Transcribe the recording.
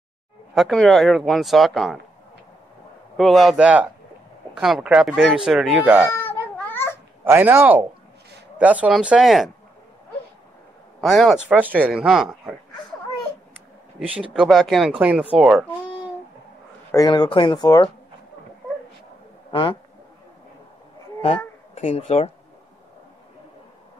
How come you're out here with one sock on? Who allowed that? What kind of a crappy babysitter do you got? I know. That's what I'm saying. I know, it's frustrating, huh? You should go back in and clean the floor. Are you going to go clean the floor? Huh? Huh? Clean the floor?